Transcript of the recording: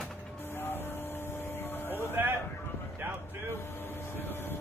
Hold that. Down two.